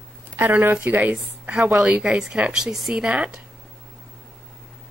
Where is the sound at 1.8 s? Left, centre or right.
Centre.